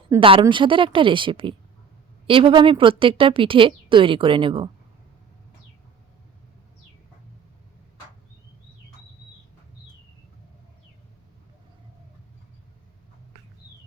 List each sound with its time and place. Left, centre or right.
0.1 s a woman's voice: centre